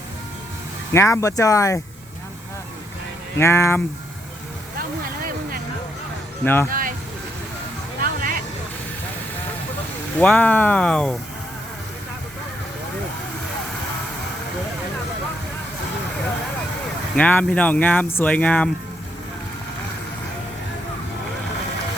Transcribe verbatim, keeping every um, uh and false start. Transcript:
งามบ่จอย งาม เราเหมือนเลยเหมือน เนาะ เลย เราและ ว้าว งามพี่น้องงามสวยงาม